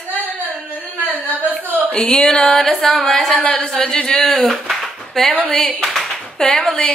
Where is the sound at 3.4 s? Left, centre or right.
Left.